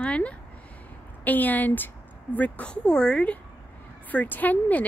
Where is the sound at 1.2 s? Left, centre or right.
Left.